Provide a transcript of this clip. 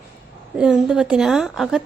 இது வந்து பார்த்திங்கன்னா.